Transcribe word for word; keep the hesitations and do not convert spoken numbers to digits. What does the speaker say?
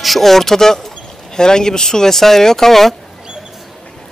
Şu ortada herhangi bir su vesaire yok ama.